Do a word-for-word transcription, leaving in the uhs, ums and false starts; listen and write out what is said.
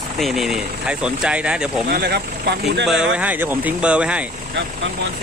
นี่นี่นี่ใครสนใจนะ เดี๋ยวผม มาเลยครับปักหมุด ทิ้งเบอร์ไว้ให้ เดี๋ยวผมทิ้งเบอร์ไว้ให้ ครับบางบอน.